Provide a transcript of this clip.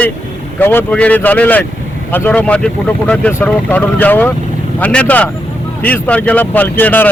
गवत वगैरे झालेलं आहे, हजारो माती कुठं कुठं ते सर्व काढून घ्यावं, अन्यथा 30 तारखेला पालखी येणार आहे.